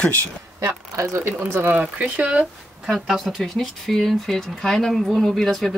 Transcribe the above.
Küche. Ja, also in unserer Küche darf es natürlich nicht fehlen, fehlt in keinem Wohnmobil, das wir